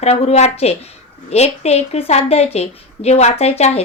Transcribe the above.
11 गुरुवारचे 1 ते 21 अध्यायाचे जे वाचायचे आहे.